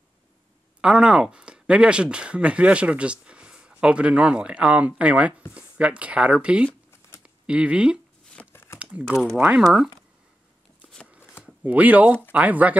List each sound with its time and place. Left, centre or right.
0.7 s speech: centre
8.4 s a sound: centre
8.7 s crumpling: centre
9.6 s speech: centre
11.6 s speech: centre